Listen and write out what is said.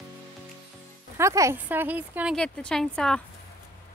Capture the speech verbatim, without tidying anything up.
Okay, so he's gonna get the chainsaw.